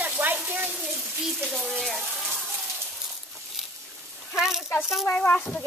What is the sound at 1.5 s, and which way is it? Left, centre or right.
Speech, centre.